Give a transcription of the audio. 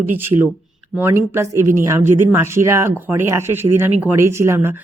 ছিল, morning plus evening. যেদিন মাসিরা ঘরে আসে সেদিন আমি ঘরেই ছিলাম না।